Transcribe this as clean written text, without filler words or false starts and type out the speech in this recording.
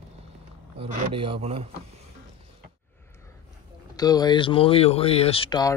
और बढ़िया अपना। तो भाई इस मूवी हो गई है स्टार्ट।